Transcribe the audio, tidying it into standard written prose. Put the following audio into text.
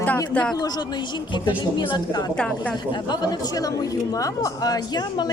Не було жодної жінки, яка не вміла ткати. Баба навчила мою маму, а я